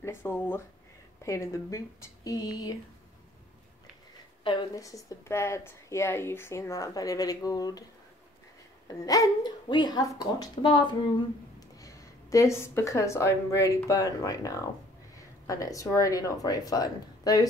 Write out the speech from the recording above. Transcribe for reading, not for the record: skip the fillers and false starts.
Little pain in the booty. Oh, and this is the bed. Yeah, you've seen that. Very, very good. And then we have got the bathroom. This because I'm really burnt right now and it's really not very fun. Those